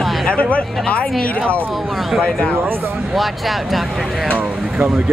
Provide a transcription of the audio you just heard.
Everyone, I need help right now. Watch out, Dr. Drew. Oh, you coming to get